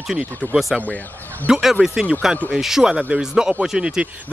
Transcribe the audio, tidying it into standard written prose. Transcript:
Opportunity to go somewhere. Do everything you can to ensure that there is no opportunity.